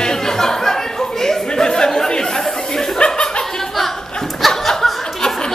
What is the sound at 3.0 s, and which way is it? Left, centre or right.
Chuckle, left.